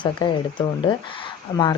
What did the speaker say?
ഒക്കെ എടുത്തുകൊണ്ട്.